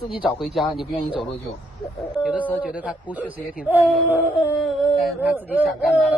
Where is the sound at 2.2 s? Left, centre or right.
Centre.